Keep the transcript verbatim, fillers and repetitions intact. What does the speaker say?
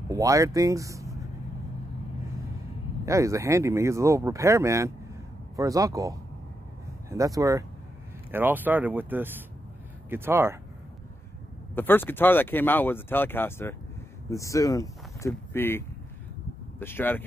Wire things. Yeah, he's a handyman. He was a little repairman for his uncle. And that's where it all started with this guitar. The first guitar that came out was the Telecaster, and soon to be the Stratocaster.